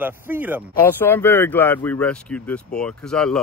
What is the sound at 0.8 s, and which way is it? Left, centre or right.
Speech, centre.